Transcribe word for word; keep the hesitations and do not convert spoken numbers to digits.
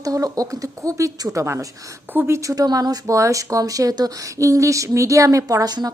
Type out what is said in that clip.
হলো ও কিন্তু খুবই ছোট মানুষ, খুবই ছোট মানুষ, বয়স কম, সেহেতু ইংলিশ মিডিয়ামে পড়াশোনা।